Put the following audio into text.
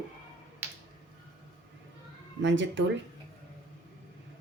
மஞ்சத்தூள்.